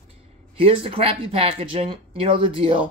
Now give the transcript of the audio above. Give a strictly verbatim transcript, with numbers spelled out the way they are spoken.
Here's the crappy packaging. You know the deal.